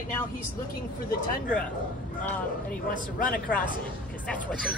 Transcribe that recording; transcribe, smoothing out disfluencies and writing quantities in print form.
Now he's looking for the tundra, and he wants to run across it because that's what they